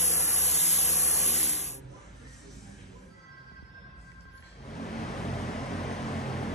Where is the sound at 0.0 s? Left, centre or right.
Left.